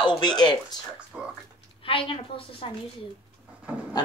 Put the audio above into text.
Will be it. How are you gonna post this on YouTube?